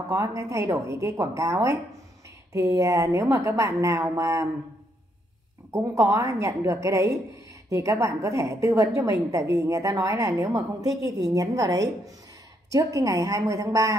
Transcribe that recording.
Có cái thay đổi cái quảng cáo ấy. Thì nếu mà các bạn nào mà cũng có nhận được cái đấy thì các bạn có thể tư vấn cho mình, tại vì người ta nói là nếu mà không thích thì nhấn vào đấy trước cái ngày 20 tháng 3.